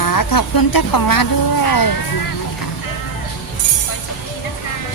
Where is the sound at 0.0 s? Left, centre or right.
Left.